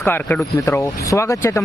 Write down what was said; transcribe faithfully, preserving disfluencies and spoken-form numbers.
નમસ્કાર ખેડૂત મિત્રો, સ્વાગત છે.